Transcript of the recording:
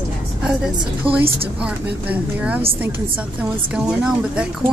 Oh, that's the police department back there. I was thinking something was going on, but that corner.